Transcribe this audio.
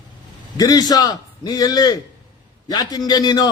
ಗಿರೀಶ, ನೀ ಎಲ್ಲಿ? ಯಾಕಿಂಗೆ ನೀನು?